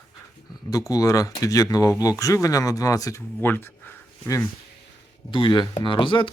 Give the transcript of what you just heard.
До кулера під'єднував блок живлення на 12 вольт. Він дує на розетку.